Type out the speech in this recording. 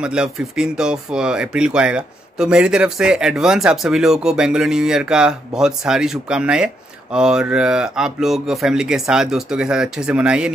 मतलब 15 अप्रैल को आएगा। तो मेरी तरफ से एडवांस आप सभी लोगों को बंगाली न्यू ईयर का बहुत सारी शुभकामनाएं और आप लोग फैमिली के साथ, दोस्तों के साथ अच्छे से मनाइए।